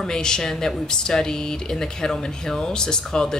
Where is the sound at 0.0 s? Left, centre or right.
Centre.